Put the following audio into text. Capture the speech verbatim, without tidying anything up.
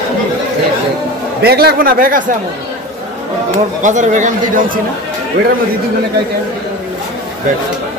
Bag লাগবো না, bag আছে আমার, আমার বাজারে ব্যাগ আমি দিয়ে আনছি না, ওইটার মধ্যে দুজনে কাইটে ব্যাগ।